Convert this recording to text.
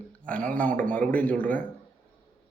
அதனால் நான் உங்கள்கிட்ட மறுபடியும் சொல்கிறேன்.